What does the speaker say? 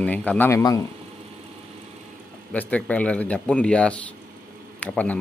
Ini karena memang listrik PLN-nya pun dia